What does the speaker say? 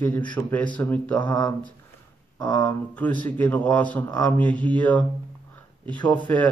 Geht ihm schon besser mit der Hand. Grüße gehen raus an Amir hier. Ich hoffe,